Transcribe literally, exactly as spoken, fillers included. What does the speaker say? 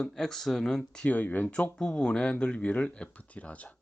X는 T의 왼쪽 부분의 넓이를 에프티라 하자.